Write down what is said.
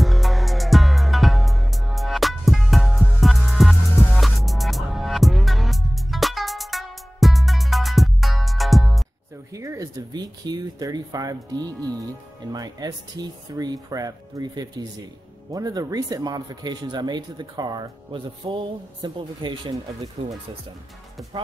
So here is the VQ35DE in my ST3 Prep 350Z. One of the recent modifications I made to the car was a full simplification of the coolant system. The